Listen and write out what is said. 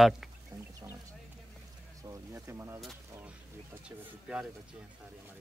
Thank you so much. So ये थे मनाज़िर और ये बच्चे बच्चे प्यारे बच्चे हैं सारे हमारे।